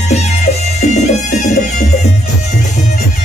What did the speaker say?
(no speech)